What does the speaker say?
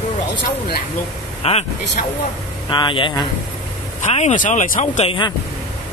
Rổ xấu mình làm luôn. Hả? Cái xấu á. À vậy hả? Thái mà sao lại xấu kỳ ha?